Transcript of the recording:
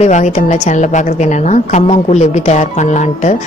வாகை தமிழா சேனலில் பார்க்குறது என்னென்னா கம்மங்கூழ் எப்படி தயார் பண்ணலான்ட்டு.